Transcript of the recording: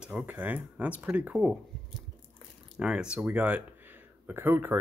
Okay, that's pretty cool. All right, so we got the code card.